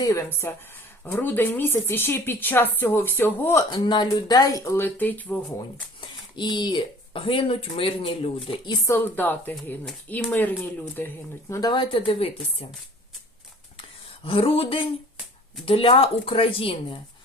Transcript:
Дивимося. Грудень місяць, і ще й під час цього всього на людей летить вогонь. І гинуть мирні люди, і солдати гинуть, і мирні люди гинуть. Ну, давайте дивитися. Грудень для України.